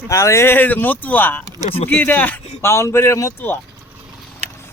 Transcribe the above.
আর এই মতুয়া কি এটা বাউনবাড়ির মতুয়া।